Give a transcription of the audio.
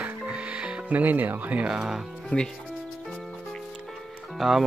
ហ្នឹងហើយអ្នកគ្នានេះ។